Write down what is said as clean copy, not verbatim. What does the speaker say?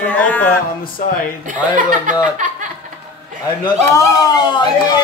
Opa on the side. I will not. I'm not. Oh,